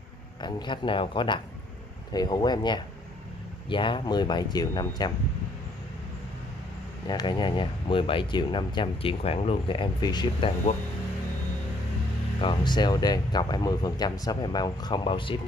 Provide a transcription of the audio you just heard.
Anh khách nào có đặt thì hú em nha. Giá 17 triệu 500 nha cả nhà nha, 17 triệu 500 chuyển khoản luôn thì em free ship toàn quốc. Còn COD cọc em 10%, shop em bao không bao ship.